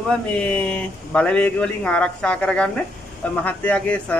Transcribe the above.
මේ බලවේග වලින් ආරක්ෂා කරගන්න මහත්තයාගේ.